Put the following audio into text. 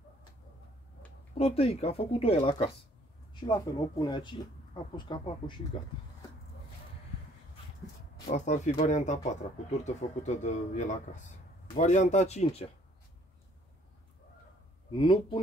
Proteică, a făcut-o el acasă. Și la fel, o pune aici, a pus capacul și gata. Asta ar fi varianta a patra, cu turtă făcută de el acasă. Varianta a cincea. Nu pune